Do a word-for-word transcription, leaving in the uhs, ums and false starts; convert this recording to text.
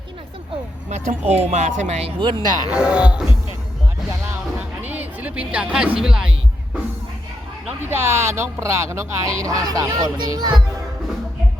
ที่มาส้มโอ มาชมโอมาใช่ไหมเวิ้นน่ะ อาธิดาเล่านะฮะอันนี้ศิลปินจากค่ายศรีวิไล น้องธิดา น้องปรากับน้องไอซ์นะฮะสามคนวันนี้